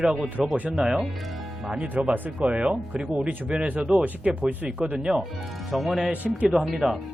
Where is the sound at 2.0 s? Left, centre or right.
Right.